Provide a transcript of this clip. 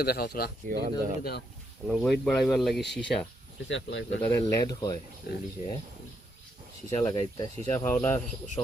দেখাও থোড়া। কি ওখান দেখাও। দেখাও। মানে ওয়েট বাড়াইবার লাগি সীসা, সীসা লাগাইতে। যেটারে লেড হয় ইংলিশে, সীসা লাগাইতা, সীসা পাওনা।